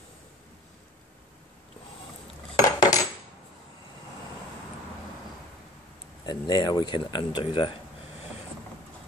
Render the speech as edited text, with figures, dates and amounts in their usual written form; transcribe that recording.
And now we can undo the